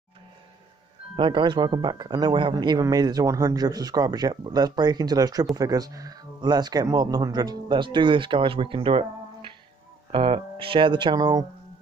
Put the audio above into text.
Alright guys, welcome back. I know we haven't even made it to 100 subscribers yet, but let's break into those triple figures. Let's get more than 100. Let's do this, guys, we can do it. Share the channel.